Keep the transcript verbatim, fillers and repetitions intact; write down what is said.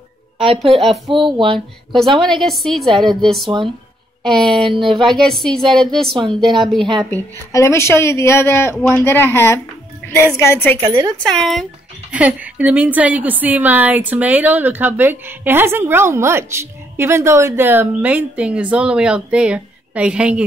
I put a full one 'cause I wanna get seeds out of this one. And if I get seeds out of this one, then I'll be happy. Uh, let me show you the other one that I have. This is gonna take a little time. In the meantime, you can see my tomato. Look how big. It hasn't grown much, even though the main thing is all the way out there, like hanging.